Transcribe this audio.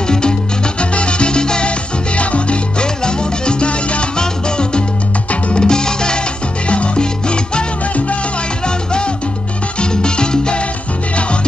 Es un día bonito. El amor te está llamando. Es un día bonito. Mi pueblo está bailando. Es un día bonito.